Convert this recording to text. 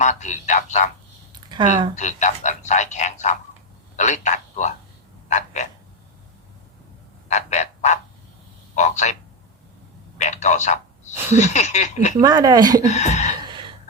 มาถือดับซ้ำ ค่ะ ถือดับอันสายแข็งซ้ำก็เลยตัดตัว ตัดแปด ตัดแปดปั๊บ ออกใส่89ซ้ำ มาได้